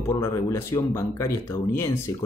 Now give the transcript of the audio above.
Por la regulación bancaria estadounidense.